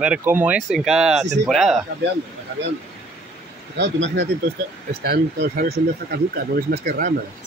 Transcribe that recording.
Ver cómo es en cada temporada. Sí, va cambiando, va cambiando. Claro, tú imagínate, todo esto, están todos los árboles son de hoja caduca, no ves más que ramas.